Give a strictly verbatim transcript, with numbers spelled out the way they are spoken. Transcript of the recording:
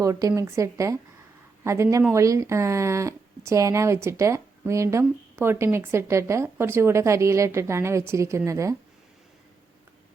പോട്ടി mix ഇട്ട് അതിന്റെ മുകളിൽ ചേന വെച്ചിട്ട് വീണ്ടും പോട്ടി മിക്സ് ഇട്ടിട്ട് കുറച്ചുകൂടെ കരിയില ഇട്ടിട്ടാണ് വെച്ചിരിക്കുന്നത്.